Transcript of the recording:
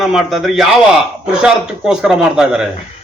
ಮಾಡ್ತಾ ಇದ್ದಾರೆ, ಯಾವ ಪುರುಷಾರ್ಥಕ್ಕೋಸ್ಕರ ಮಾಡ್ತಾ ಇದ್ದಾರೆ?